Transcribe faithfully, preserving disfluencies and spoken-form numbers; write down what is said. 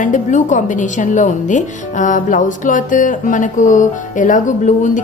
And blue కాంబినేషన్లో ఉంది. Blouse cloth మనకు ఎలాగో బ్లూ ఉంది.